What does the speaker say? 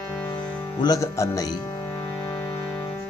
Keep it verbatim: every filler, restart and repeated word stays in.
உலக அன்னை.